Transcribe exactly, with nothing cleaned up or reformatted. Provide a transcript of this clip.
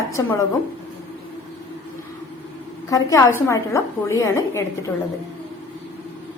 പച്ചമുളകും കറിക്ക് ആവശ്യമായിട്ടുള്ള പുളിയാണ് എടുത്തിട്ടുള്ളത്.